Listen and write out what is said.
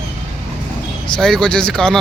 సైడ్కి వచ్చేసి కార్నర్.